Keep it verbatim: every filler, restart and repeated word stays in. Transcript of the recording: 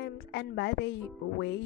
And by the way,